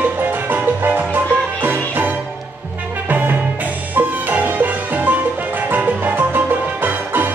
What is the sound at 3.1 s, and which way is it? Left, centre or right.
Music, right.